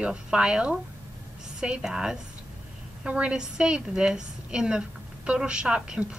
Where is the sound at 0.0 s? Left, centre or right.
Centre.